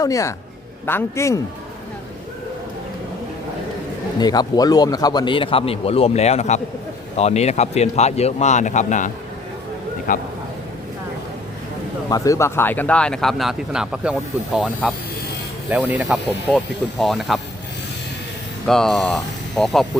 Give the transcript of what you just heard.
เนี่ย ดังจริง นี่ครับหัวรวมนะครับวันนี้นะครับนี่หัวรวมแล้วนะครับ ตอนนี้นะครับเซียนพระเยอะมากนะครับนะ นี่ครับ มาซื้อมาขายกันได้นะครับนะที่สนามพระเครื่องวัดพิกุลทองนะครับ แล้ววันนี้นะครับผมโพธิ์พิกุลทองนะครับ ก็ขอขอบคุณ